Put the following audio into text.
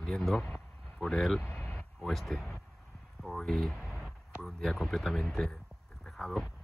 Descendiendo por el oeste. Hoy fue un día completamente despejado.